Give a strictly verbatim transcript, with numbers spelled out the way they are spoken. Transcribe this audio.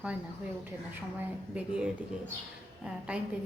হয় না, হয়ে ওঠে না, সময় বেরিয়ে এদিকে টাইম পেরিয়ে।